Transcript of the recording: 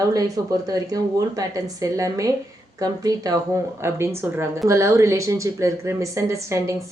Love லைஃப்பை பொறுத்த வரைக்கும் ஓல்ட் பேட்டர்ன்ஸ் எல்லாமே கம்ப்ளீட் ஆகும் அப்படின்னு சொல்கிறாங்க. உங்கள் லவ் ரிலேஷன்ஷிப்பில் இருக்கிற மிஸ் அண்டர்ஸ்டாண்டிங்ஸ்.